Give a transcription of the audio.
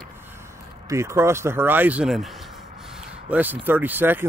Be across the horizon in less than 30 seconds.